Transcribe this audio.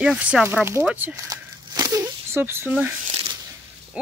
Я вся в работе, собственно.